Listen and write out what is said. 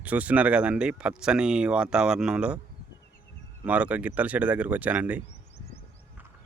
చూస్తున్నారు కదండి, పచ్చని వాతావరణంలో మరొక గిత్తల షెడ్ దగ్గరికి వచ్చానండి.